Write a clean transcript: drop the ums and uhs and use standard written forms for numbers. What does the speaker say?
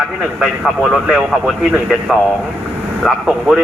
ที่ 1 เป็นขบวนรถเร็วขบวนที่ 172 รับส่งผู้โดย